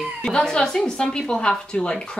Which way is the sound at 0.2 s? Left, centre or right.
Centre.